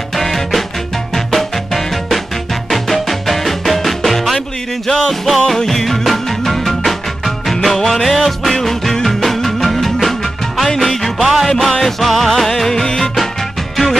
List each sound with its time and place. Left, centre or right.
0.1 s music: centre